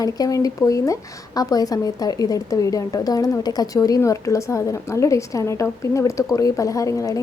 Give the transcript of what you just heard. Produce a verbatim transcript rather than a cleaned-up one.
കാണിക്കാൻ വേണ്ടി പോയിന്ന് ആ പോയ സമയത്ത് ഇതെടുത്ത വീഡിയോ ആണ് കേട്ടോ. ഇതാണ് നമ്മുടെ കച്ചോരി എന്ന് പറഞ്ഞിട്ടുള്ള സാധനം. നല്ല ടേസ്റ്റാണ് കേട്ടോ. പിന്നെ ഇവിടുത്തെ കുറേ പലഹാരങ്ങളാണ്.